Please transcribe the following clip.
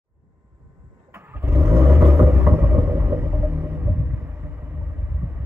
(no speech)